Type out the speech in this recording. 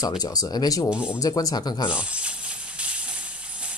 少的角色。哎，没关系，我们再观察看看啊。